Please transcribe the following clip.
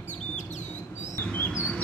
(no speech)